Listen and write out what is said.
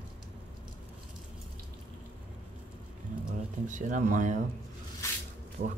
Agora tem que ser na manha, ó.